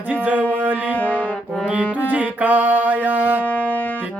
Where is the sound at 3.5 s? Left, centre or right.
Left.